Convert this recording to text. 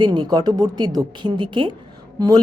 নিকটবর্তী দক্ষিণ দিকে।